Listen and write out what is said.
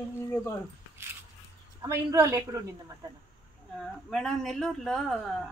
అమ్మ, ఇన్ని రోజులు ఎక్కడ ఉండిందమ్మా తను? మేడం, నెల్లూరులో.